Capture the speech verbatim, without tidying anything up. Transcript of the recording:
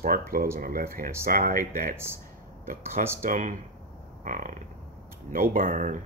Spark plugs on the left-hand side. That's the custom um, no burn.